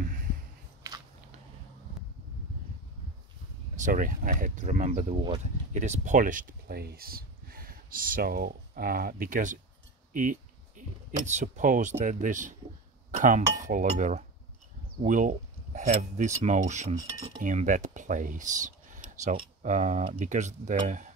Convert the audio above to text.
Sorry, I had to remember the word. It is polished place. So because it's supposed that this cam follower will have this motion in that place. So because the